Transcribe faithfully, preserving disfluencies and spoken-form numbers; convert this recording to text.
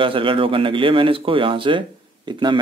Circle draw करने के लिए मैंने इसको यहाँ से इतना।